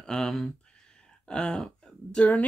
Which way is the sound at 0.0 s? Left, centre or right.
Centre.